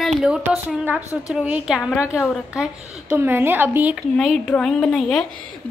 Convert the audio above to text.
Lotus swing. आप सोच रहे हो ये कैमरा क्या हो रखा है, तो मैंने अभी एक नई ड्राइंग बनाई है।